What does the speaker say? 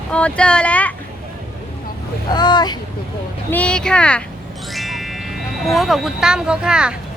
อ๋อเจอแล้ว โอ้ย นี่ค่ะ บูธของคุณตั้มเขาค่ะ